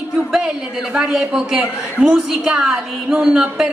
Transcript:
Più belle delle varie epoche musicali in un